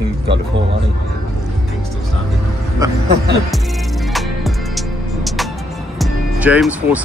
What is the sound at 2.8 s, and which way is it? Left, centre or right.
Speech, centre.